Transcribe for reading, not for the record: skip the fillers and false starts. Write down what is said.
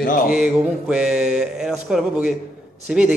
Perché comunque è una squadra proprio che si vede.